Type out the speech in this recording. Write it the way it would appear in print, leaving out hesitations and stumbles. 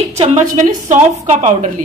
1 चम्मच मैंने सौंफ का पाउडर लिया।